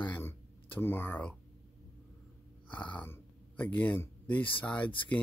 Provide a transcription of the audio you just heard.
Tomorrow. Again, these side